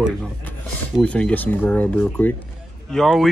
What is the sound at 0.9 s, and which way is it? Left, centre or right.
Speech, centre.